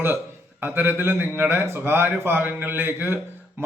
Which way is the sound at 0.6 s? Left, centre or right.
Right.